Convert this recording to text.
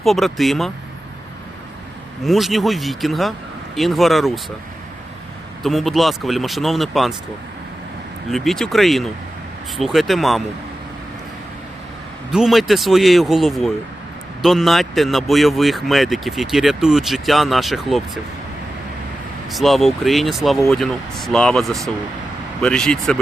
Побратима, мужнього вікінга Інгвара Руса. Тому, будь ласка, вельмишановне панство, любіть Україну, слухайте маму, думайте своєю головою, донатьте на бойових медиків, які рятують життя наших хлопців. Слава Україні, слава Одіну, слава ЗСУ. Бережіть себе.